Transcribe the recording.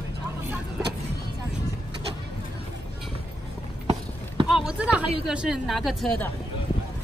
哦，我知道还有一个是拿个车的。